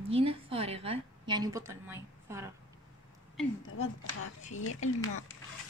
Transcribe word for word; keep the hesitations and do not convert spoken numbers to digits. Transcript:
قنينة فارغة، يعني بطل مي فارغ، عند وضعها في الماء.